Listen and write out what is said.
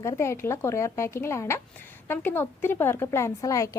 ആകൃതിയായിട്ടുള്ള courier പാക്കിങ്ങിലാണ്. നമുക്കിന്ന് ഒത്തിരി പേർക്ക് പ്ലാന്റ്സുകൾ അയക്കാൻ.